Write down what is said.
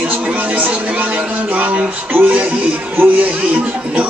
Who ya he? Who ya he? No.